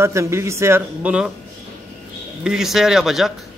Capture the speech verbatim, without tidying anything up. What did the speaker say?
Zaten bilgisayar bunu bilgisayar yapacak.